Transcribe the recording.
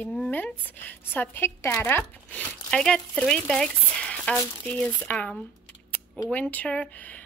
Mints. So I picked that up. I got 3 bags of these winter.